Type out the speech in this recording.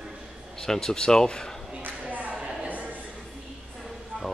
Sense of self.